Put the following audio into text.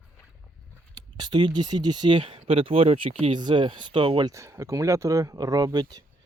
Стоїть DC-DC перетворювач, який з 100 вольт акумулятора робить.